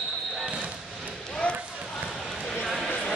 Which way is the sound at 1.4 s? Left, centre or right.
Left.